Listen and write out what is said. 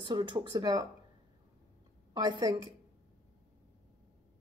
Sort of talks about, I think,